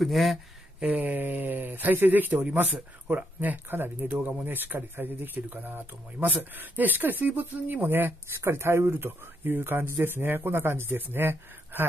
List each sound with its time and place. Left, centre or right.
0.0 s speech: centre
0.8 s speech: right
8.4 s speech: right